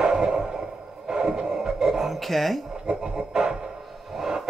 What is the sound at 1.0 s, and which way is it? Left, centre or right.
Music, centre.